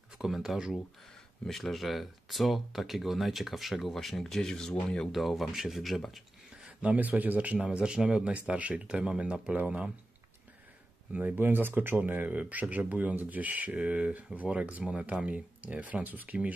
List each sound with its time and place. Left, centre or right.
0.2 s speech: centre
1.5 s speech: centre
5.1 s speech: centre
6.6 s speech: right
7.6 s speech: centre
11.1 s speech: right